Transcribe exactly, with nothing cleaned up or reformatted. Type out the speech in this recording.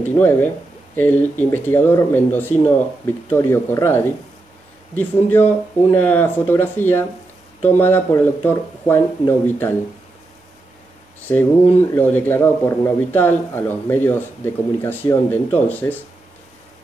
Nueve, el investigador mendocino Victorio Corradi difundió una fotografía tomada por el doctor Juan Novital. Según lo declarado por Novital a los medios de comunicación de entonces,